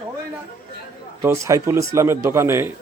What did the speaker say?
তো সাইফুল ইসলামের দোকানে।